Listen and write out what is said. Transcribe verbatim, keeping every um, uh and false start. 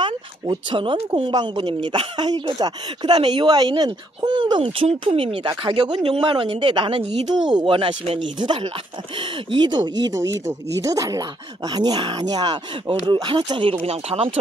오천 원 공방분입니다. 아이고, 자, 그 다음에 이 아이는 홍등 중품입니다. 가격은 육만 원인데 나는 이두 원하시면 이두 달라. 이두, 이두, 이두, 이두 달라. 아니야, 아니야. 어, 하나짜리로 그냥 다남천.